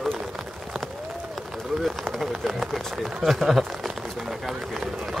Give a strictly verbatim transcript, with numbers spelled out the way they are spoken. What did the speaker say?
Cuando acabe que.